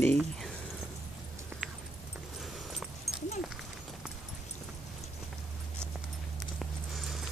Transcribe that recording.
Day.